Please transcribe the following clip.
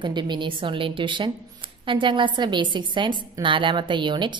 Welcome to Mini's online tuition. അഞ്ചാം ക്ലാസ്സിലെ basic science നാലാമത്തെ യൂണിറ്റ്.